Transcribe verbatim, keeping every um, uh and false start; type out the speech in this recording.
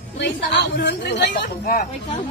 thirty ah, one hundred na yun.